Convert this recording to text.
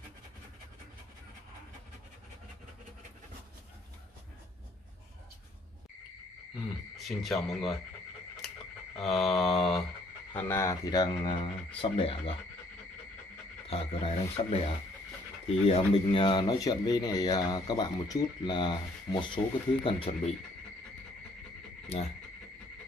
Xin chào mọi người. Hana thì đang sắp đẻ rồi. Thả cửa này đang sắp đẻ. Thì mình nói chuyện với này các bạn một chút là một số cái thứ cần chuẩn bị. Này.